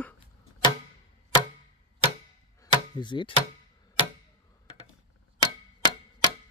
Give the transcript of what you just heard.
Ihr seht.